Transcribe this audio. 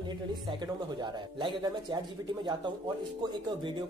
Literally सेकंडों में हो जा रहा है। लाइक अगर मैं चैट जीपीटी में जाता हूँ और इसको एक वीडियो।